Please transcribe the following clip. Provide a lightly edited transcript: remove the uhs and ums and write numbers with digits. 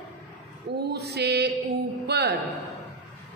ऊ से ऊपर।